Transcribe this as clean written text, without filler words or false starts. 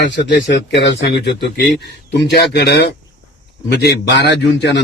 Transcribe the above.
महाराष्ट्रातल्या शेतकऱ्याला सांगू इच्छितो की तुमच्याकडं म्हणजे 12 जूनच्या.